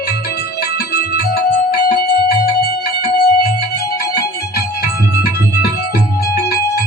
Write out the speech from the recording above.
(no speech)